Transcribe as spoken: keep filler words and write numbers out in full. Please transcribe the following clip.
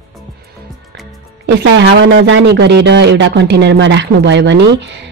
यसलाई हावा नजाने गरेर एउटा कन्टेनरमा राख्नुभयो भने।